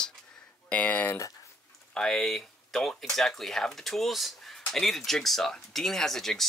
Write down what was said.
And I don't exactly have the tools. I need a jigsaw. Dean has a jigsaw.